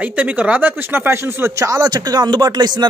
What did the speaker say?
అయితే మీకు రాధాకృష్ణ ఫ్యాషన్స్ లో చాలా చక్కగా అందుబాటులో ఇస్తున్నారు.